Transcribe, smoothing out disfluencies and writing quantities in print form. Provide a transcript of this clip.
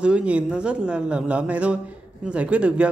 Thứ nhìn nó rất là lởm lởm này thôi, nhưng giải quyết được việc.